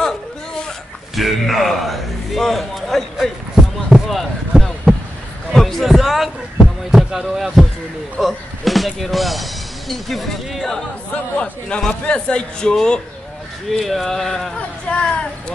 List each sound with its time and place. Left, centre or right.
1.1 s a man's voice: centre
3.2 s basketball bounce: centre
4.1 s a sound: centre
5.5 s speech: centre
11.3 s a man's voice: centre
14.9 s speech: centre